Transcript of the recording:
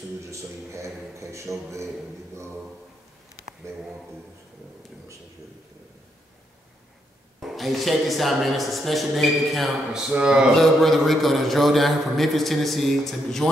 Too, just so you have it in case your vet, when you go, they want this. You know, some shit like that. Hey, check this out, man. It's a special day at the count. What's up? My little brother Rico done drove down here from Memphis, Tennessee to join.